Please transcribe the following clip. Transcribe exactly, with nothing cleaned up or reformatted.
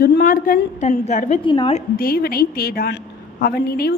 துன்மார்க்கன் தன் கர்வத்தினால் தேவனைத் தேடான். அவன் நினைவு.